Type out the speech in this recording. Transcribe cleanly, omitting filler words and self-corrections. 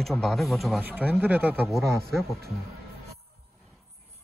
좀 많은 건 좀 아쉽죠. 핸들에다 다 몰아놨어요, 버튼을.